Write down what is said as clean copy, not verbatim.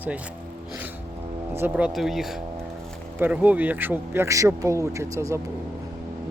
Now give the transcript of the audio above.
Цей, забрати у їх пергові, якщо вийде.